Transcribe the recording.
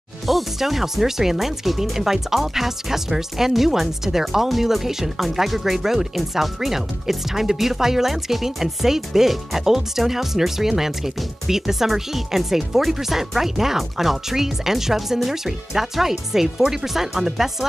Old Stonehouse Nursery and Landscaping invites all past customers and new ones to their all-new location on Geiger Grade Road in South Reno. It's time to beautify your landscaping and save big at Old Stonehouse Nursery and Landscaping. Beat the summer heat and save 40% right now on all trees and shrubs in the nursery. That's right, save 40% on the best selection.